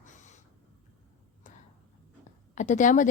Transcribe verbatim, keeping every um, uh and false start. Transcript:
आता त्यामध्ये.